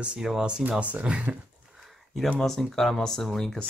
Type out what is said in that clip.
Ես իր մասին ասեմ։ Իր մասին կարամ ասեմ, որ ինքը